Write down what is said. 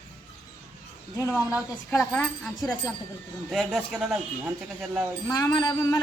झेंडूबाम लावते अशी खळा खळा आणि शिरा शांत करते. त्या डोसक्याला लावती, आमच्या कशाला लावायची? मग आम्हाला मला.